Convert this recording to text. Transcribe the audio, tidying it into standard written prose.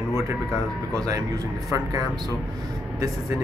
Inverted because I am using the front cam. So this is an